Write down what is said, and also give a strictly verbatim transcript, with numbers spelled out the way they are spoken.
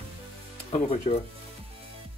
I'm not quite sure.